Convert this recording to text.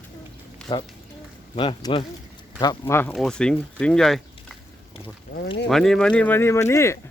ครับ มามา ครับมาโอ้สิงห์ใหญ่ มานี่มานี่มานี่มานี่.